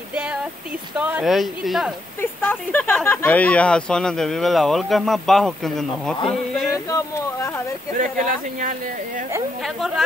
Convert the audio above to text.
Videos, TikTok y todo. TikTok. Ey, esa zona donde vive la Olga es más bajo que donde nosotros. Sí. Pero es como, a ver qué Pero es que la señal es como algo raro.